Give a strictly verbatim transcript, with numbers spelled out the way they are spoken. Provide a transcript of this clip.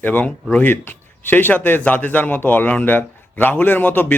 এবং রোহিত, সেই সাথে জাদেজার মতো অলরাউন্ডার, রাহুলের মতো।